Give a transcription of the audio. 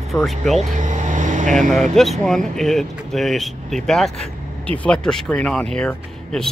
First built, and this one is the back deflector screen on here is